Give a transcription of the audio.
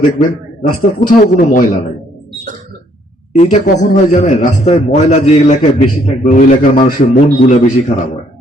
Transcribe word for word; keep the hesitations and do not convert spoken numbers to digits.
দেখবেন রাস্তার কোথাও কোনো ময়লা নাই। এইটা কখন হয় জানেন? রাস্তায় ময়লা যে এলাকায় বেশি থাকবে, ওই এলাকার মানুষের মনগুলা বেশি খারাপ হয়।